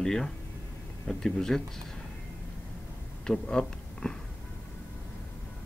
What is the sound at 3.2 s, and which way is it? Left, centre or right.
Speech, centre.